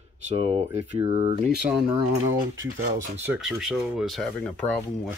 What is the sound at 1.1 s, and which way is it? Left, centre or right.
Speech, right.